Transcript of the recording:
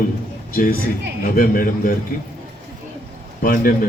జేసీ నవ్య madam గారికి, పాండ్యం.